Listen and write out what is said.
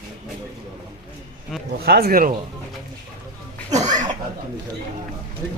वो खास घर वो।